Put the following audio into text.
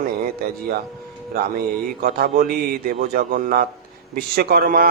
ত্যাজিয়া। রামে এই কথা বলি দেব জগন্নাথ বিশ্বকর্মা।